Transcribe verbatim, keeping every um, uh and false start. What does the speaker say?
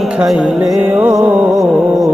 খাইলেও।